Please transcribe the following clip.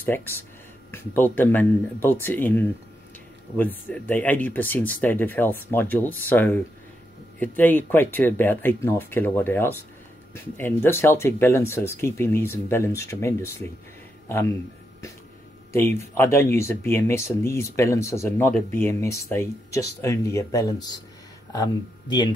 Stacks, built them and built in with the 80% state of health modules, so they equate to about 8.5 kilowatt hours. And this Heltec balancer is keeping these in balance tremendously. I don't use a BMS, and these balancers are not a BMS, they just only a balance. The